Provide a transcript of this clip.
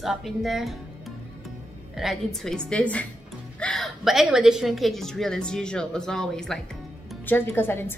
Up in there, and I did twist this. But anyway, the shrinkage is real as usual, as always. Like, just because I didn't